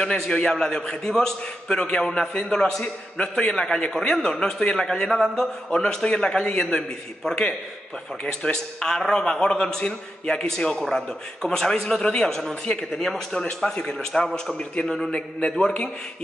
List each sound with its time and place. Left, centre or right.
0.0 s a man's voice: centre